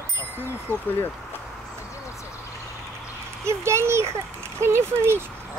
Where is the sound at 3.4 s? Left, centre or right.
Right.